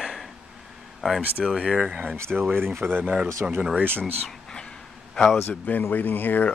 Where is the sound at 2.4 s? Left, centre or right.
Right.